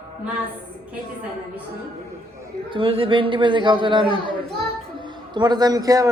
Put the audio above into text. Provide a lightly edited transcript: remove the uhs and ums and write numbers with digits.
মাছ খেতে চায় না বেশি। তুমি যদি ভেন্ডি ভেজে খাও তাহলে আমি তোমার তো আমি খেয়ে।